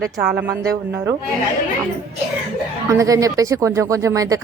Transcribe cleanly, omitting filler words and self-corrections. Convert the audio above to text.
చాలా మందే ఉన్నారు. అందుకని చెప్పేసి కొంచెం కొంచెం అయితే.